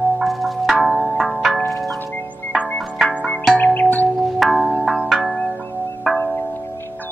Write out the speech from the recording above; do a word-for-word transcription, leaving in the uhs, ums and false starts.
(no speech)